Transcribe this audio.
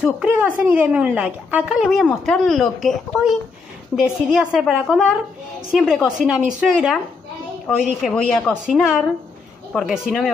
Suscríbanse y denme un like. Acá les voy a mostrar lo que hoy decidí hacer para comer. Siempre cocina mi suegra. Hoy dije voy a cocinar, porque si no me